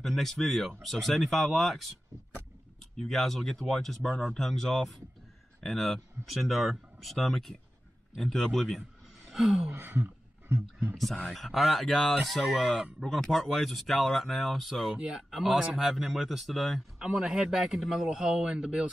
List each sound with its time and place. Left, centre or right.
0.0 s speech: centre
3.1 s speech: centre
9.3 s a sound: centre
9.7 s speech: right
11.3 s speech: centre
15.0 s speech: centre
15.3 s speech: centre
17.0 s speech: centre